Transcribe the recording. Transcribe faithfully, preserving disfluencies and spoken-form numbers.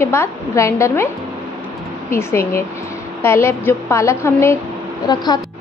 बाद ग्राइंडर में पीसेंगे। पहले जो पालक हमने रखा।